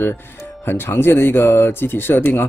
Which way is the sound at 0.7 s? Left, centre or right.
Left.